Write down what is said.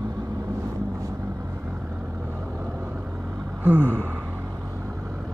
(no speech)